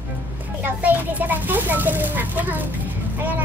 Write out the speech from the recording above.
Đầu tiên thì sẽ ban phép lên trên gương mặt của Hân.